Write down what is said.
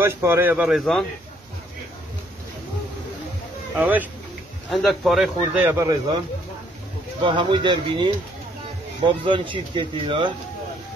ئەوەش پارەیە بەڕێزان، ئەوەش هەندێک پارەی خوردەیە بەڕێزان. با هەمووی دەربینین، با بزانین چی بکەیتیدا.